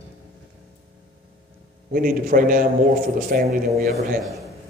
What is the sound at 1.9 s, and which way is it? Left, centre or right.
A man's voice, right.